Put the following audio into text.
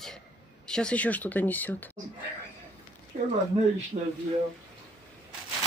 Сейчас еще что-то несет. Ulan ne işlerdi ya?